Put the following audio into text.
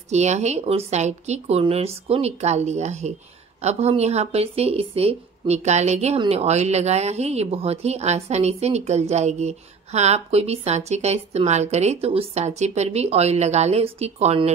किया है और साइड की कॉर्नर्स को निकाल लिया है। अब हम यहाँ पर से इसे निकालेंगे। हमने ऑयल लगाया है, ये बहुत ही आसानी से निकल जाएगी। हाँ, आप कोई भी सांचे का इस्तेमाल करें तो उस सांचे पर भी ऑयल लगा लें उसकी कॉर्नर।